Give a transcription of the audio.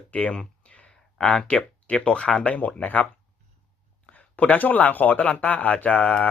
เกม เก็บเกมตัวค้างได้หมดนะครับ ผลงานช่วงหลังของอตาลันตาอาจจะ